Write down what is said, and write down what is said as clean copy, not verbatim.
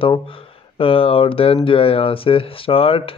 हूँ और then जो है यहाँ से स्टार्ट।